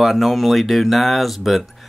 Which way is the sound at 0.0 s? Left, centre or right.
Centre.